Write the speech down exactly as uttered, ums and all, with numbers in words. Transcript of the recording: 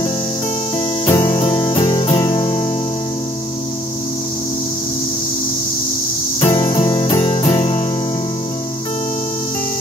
(no speech)